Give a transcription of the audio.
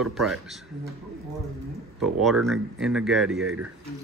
Little practice. Put water in the Gladiator.